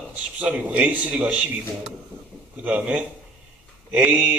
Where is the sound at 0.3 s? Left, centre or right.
Centre.